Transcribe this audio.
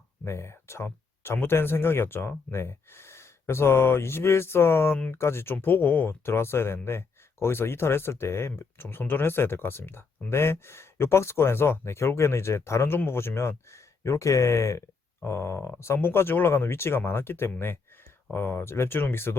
네, 잘못된 생각이었죠. 네. 그래서 21선까지 좀 보고 들어왔어야 되는데 거기서 이탈했을 때 좀 손절을 했어야 될 것 같습니다. 근데 요 박스권에서 네, 결국에는 이제 다른 종목 보시면 이렇게 쌍봉까지 올라가는 위치가 많았기 때문에 랩지노믹스도.